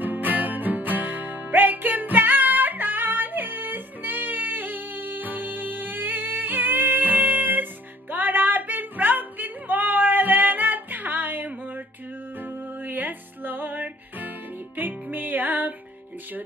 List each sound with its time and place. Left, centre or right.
0.0 s music: right